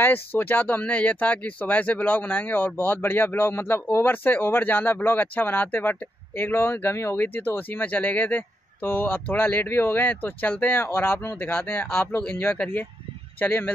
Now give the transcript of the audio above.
Guys सोचा तो हमने ये था कि सुबह से ब्लॉग बनाएंगे और बहुत बढ़िया ब्लॉग, मतलब ओवर से ओवर ज़्यादा ब्लॉग अच्छा बनाते, बट एक लोगों की कमी हो गई थी तो उसी में चले गए थे। तो अब थोड़ा लेट भी हो गए हैं, तो चलते हैं और आप लोगों को दिखाते हैं, आप लोग एंजॉय करिए। चलिए मिल।